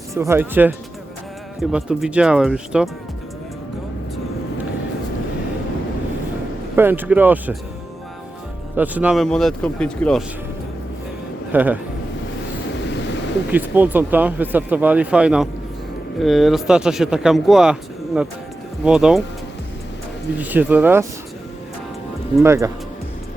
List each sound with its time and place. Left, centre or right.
0.1 s speech: centre
1.7 s speech: centre
6.7 s speech: centre
8.7 s speech: centre
11.5 s speech: centre
12.8 s a sound: left
13.5 s speech: centre
20.4 s speech: centre
22.4 s speech: centre